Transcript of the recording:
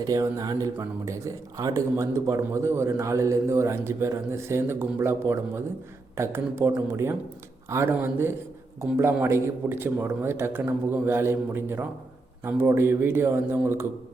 சரியாக வந்து ஹேண்டில் பண்ண முடியாது. ஆட்டுக்கு மருந்து போடும்போது ஒரு 4லேருந்து ஒரு 5 பேர் வந்து சேர்ந்து கும்பலாக போடும்போது டக்குன்னு போட முடியும். ஆடும் வந்து கும்பலாக மடக்கி பிடிச்சி போடும்போது டக்குன்னு நம்மளுக்கும் வேலையும் முடிஞ்சிடும். நம்மளுடைய வீடியோ வந்து உங்களுக்கு.